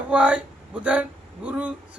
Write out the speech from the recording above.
செவ்வாய், புதன், குரு,